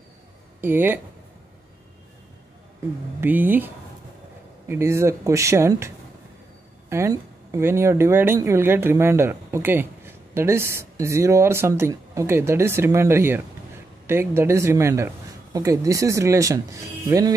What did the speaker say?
A, B, it is a quotient, and when you are dividing you will get remainder. Okay, that is 0 or something. Okay, that is remainder here. Take that is remainder. Okay, this is relation. When we